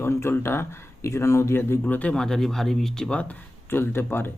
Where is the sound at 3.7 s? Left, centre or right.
Left.